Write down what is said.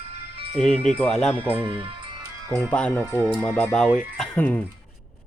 Eh, hindi ko alam kung paano ko mababawi ang.